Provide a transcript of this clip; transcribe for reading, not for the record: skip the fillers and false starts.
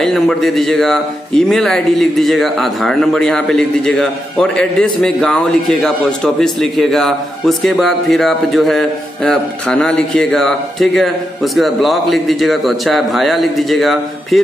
Number दे दीजिएगा, email ID लिख दीजिएगा, आधार नंबर यहाँ पे लिख दीजिएगा और एड्रेस में गांव लिखिएगा, पोस्ट ऑफिस लिखिएगा। उसके बाद फिर आप जो है थाना लिखिएगा, ठीक है। उसके बाद ब्लॉक लिख दीजिएगा तो अच्छा है, भाया लिख दीजिएगा। फिर।